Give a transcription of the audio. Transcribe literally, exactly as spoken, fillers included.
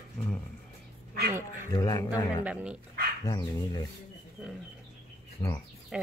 อืม นี่ เดี๋ยวล่าง ต้องเป็นแบบนี้ ล่างอย่างนี้เลย เนาะ เอ